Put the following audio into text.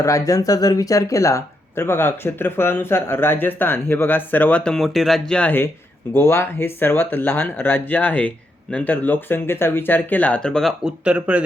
राज्यांचा जर विचार केला तर बघा, क्षेत्रफळानुसार राजस्थान हे बघा सर्वात मोठे राज्य आहे. गोवा हे सर्वात लहान राज्य आहे. नंतर लोकसंख्येचा विचार केला तर बघा, उत्तर प्रदेश.